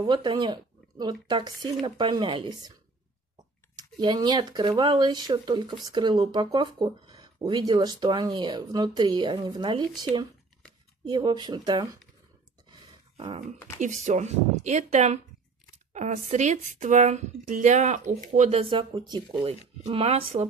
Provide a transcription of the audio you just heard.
Вот они вот так сильно помялись. Я не открывала еще, только вскрыла упаковку, увидела, что они внутри, они в наличии. И, в общем-то, и все. Это средство для ухода за кутикулой. Масло.